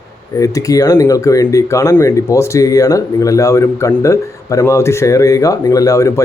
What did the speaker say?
എത്തിക്കുകയാണ്. നിങ്ങൾക്ക് വേണ്ടി കാണാൻ വേണ്ടി പോസ്റ്റ് ചെയ്യുകയാണ്. നിങ്ങളെല്ലാവരും കണ്ട് പരമാവധി ഷെയർ ചെയ്യുക. നിങ്ങളെല്ലാവരും.